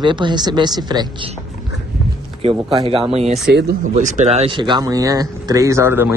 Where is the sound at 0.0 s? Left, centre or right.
Centre.